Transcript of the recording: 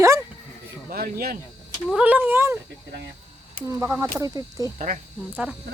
Yan? Mahal yan. Mura lang yan. 350 lang yan. Baka nga 350. Tara. Tara.